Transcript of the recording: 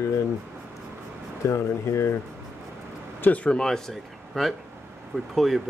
In down in here, just for my sake, right? If we pull you